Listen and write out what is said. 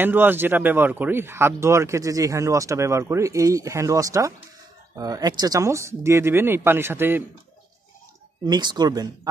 Hand wash যেটা ব্যবহার করি, হাত ধোয়ার ক্ষেত্রে যে হ্যান্ড ওয়াশটা ব্যবহার করি, এই হ্যান্ড ওয়াশটা 1 চা চামচ দিয়ে দিবেন, এই পানির সাথে মিক্স করবেন।